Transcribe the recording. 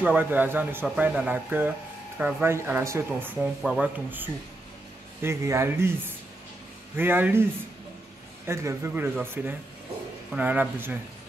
Tu vas avoir de l'argent, ne sois pas dans la cœur. Travaille à la sueur de ton front pour avoir ton sou. Et réalise. Réalise. Aide les veuves et les orphelins. On en a besoin.